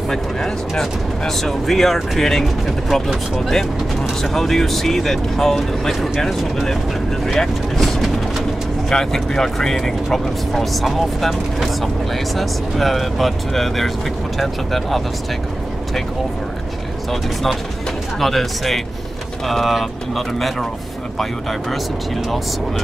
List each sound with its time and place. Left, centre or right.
0.1 s speech: centre
7.2 s vehicle: centre
8.9 s speech: centre
17.1 s speech: centre